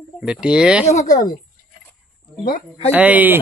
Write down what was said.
Beti. Ei.